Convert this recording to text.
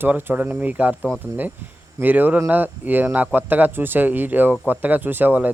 వరకు చూడండి, మీకు అర్థమవుతుంది. మీరు ఎవరున్నా నా కొత్తగా చూసే వాళ్ళు.